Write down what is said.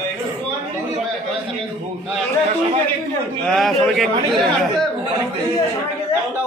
হ্যাঁ, সবাইকে।